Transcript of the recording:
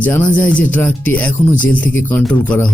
জানা যায় যে ট্রাকটি এখনো জেল থেকে কন্ট্রোল করা।